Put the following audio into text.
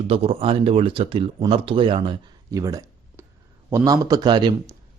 ഖുർആനിന്റെ വെളിച്ചത്തിൽ ഉണർത്തുകയാണ് ഇവിടെ. ഒന്നാമത്തെ കാര്യം,